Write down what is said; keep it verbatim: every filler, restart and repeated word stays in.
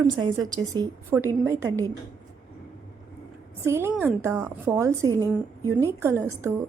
Size వచ్చేసి fourteen by thirteen. Ceiling అంతా fall ceiling unique కలర్స్తో.